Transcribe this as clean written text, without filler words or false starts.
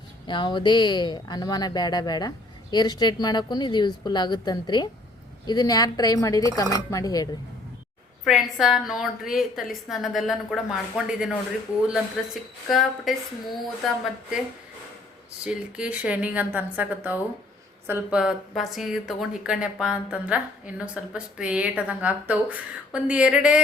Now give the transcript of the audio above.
ಯಾವುದೇ ಅನುಮಾನ ಬೇಡ ಬೇಡ. ಹೇರ್ ಸ್ಟ್ರೇಟ್ ಮಾಡೋಕ್ಕೂ ಇದು ಯೂಸ್ಫುಲ್ ಆಗುತ್ತಂತ್ರಿ. ಇದನ್ನ ಯಾರು ಟ್ರೈ ಮಾಡಿರಿ, ಕಮೆಂಟ್ ಮಾಡಿ ಹೇಳ್ರಿ. ಫ್ರೆಂಡ್ಸ, ನೋಡ್ರಿ, ತಲೆ ಸ್ನಾನದೆಲ್ಲನೂ ಕೂಡ ಮಾಡ್ಕೊಂಡಿದ್ದೆ ನೋಡ್ರಿ. ಕೂದಲಂತ್ರ ಸಿಕ್ಕಾಪಟ್ಟೆ ಸ್ಮೂತ ಮತ್ತು ಸಿಲ್ಕಿ ಶೈನಿಂಗ್ ಅಂತ ಅನ್ಸಕತ್ತಾವು. ಸ್ವಲ್ಪ ಬಾಸಿಂಗ್ ತೊಗೊಂಡು ಹಿಕ್ಕಣ್ಯಪ್ಪ ಅಂತಂದ್ರೆ ಇನ್ನೂ ಸ್ವಲ್ಪ ಸ್ಟ್ರೇಟ್ ಆದಂಗೆ ಆಗ್ತಾವು. ಒಂದು ಎರಡೇ.